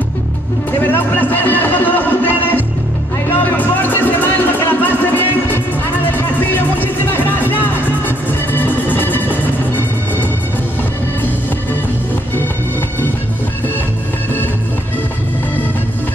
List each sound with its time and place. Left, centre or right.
0.7 s music: left